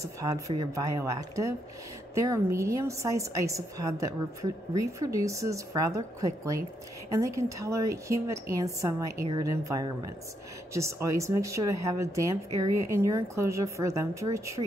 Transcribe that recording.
Isopod for your bioactive. They're a medium-sized isopod that reproduces rather quickly, and they can tolerate humid and semi-arid environments. Just always make sure to have a damp area in your enclosure for them to retreat.